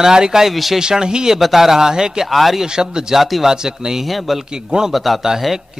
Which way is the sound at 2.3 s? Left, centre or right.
Centre.